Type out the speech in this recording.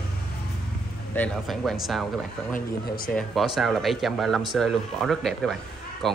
Đây là phản quang sau các bạn, phản quang zin theo xe. Vỏ sau là 735C luôn, vỏ rất đẹp các bạn. Còn.